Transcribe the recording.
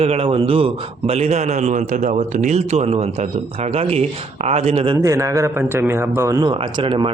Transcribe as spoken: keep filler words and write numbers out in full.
ಒಂದು ಬಲಿದಾನ ಅನ್ನುವಂಥದ್ದು ಅವತ್ತು ನಿಲ್ತು ಅನ್ನುವಂಥದ್ದು. ಹಾಗಾಗಿ ಆ ದಿನದಂದೇ ನಾಗರ ಪಂಚಮಿ ಹಬ್ಬವನ್ನು ಆಚರಣೆ.